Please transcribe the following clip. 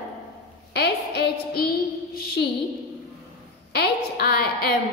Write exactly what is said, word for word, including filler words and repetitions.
S H E she, H I M.